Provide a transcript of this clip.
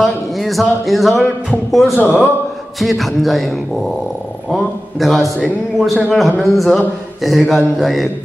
인상을 품고서 기단장인고 내가 생고생을 하면서 애간장에.